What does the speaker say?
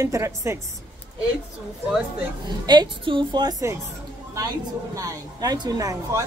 36. 8246. 8246. 929. 929.